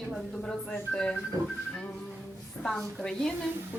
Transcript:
Відобразити стан країни.